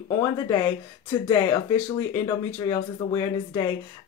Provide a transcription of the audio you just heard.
On the day today, officially Endometriosis Awareness Day.